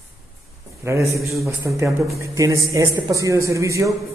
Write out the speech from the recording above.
El área de servicio es bastante amplio porque tienes este pasillo de servicio.